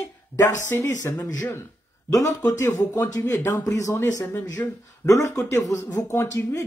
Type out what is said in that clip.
d'harceler ces mêmes jeunes. De l'autre côté, vous continuez d'emprisonner ces mêmes jeunes. De l'autre côté, vous continuez.